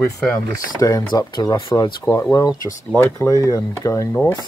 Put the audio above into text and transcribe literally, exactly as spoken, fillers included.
We've found this stands up to rough roads quite well, just locally and going north.